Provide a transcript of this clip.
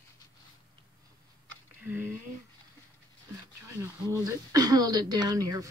Okay, I'm trying to hold it down here.